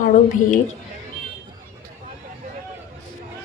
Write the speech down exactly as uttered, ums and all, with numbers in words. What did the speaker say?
আরও ভিড়।